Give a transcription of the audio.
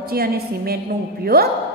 અને સિમેન્ટનો ઉપયોગ.